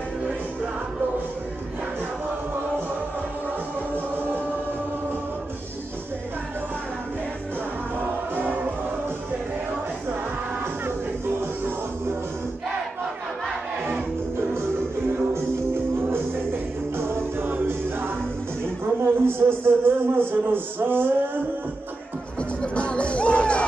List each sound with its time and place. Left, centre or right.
8.0 s music: right
16.9 s music: right
17.5 s music: right
18.9 s a sound: right
22.6 s music: left